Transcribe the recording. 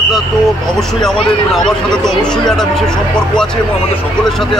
তো অবশ্যই আমাদের, মানে আমার সাথে তো অবশ্যই একটা বিশেষ সম্পর্ক আছে এবং আমাদের সকলের সাথে।